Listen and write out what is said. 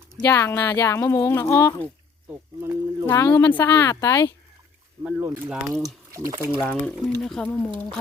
อย่างนะอย่างมะม่วงนะอ้อ ถูกตกมันหล่น ล้างให้มันสะอาดไต มันหล่นล้างไม่ต้องล้าง นี่นะคะมะม่วงค่ะ